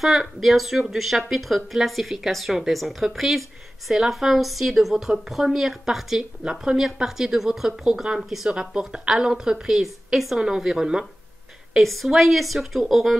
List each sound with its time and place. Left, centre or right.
0.0 s speech: centre
6.4 s a woman's voice: centre
8.2 s speech: centre
8.5 s a woman's voice: centre
11.7 s speech: centre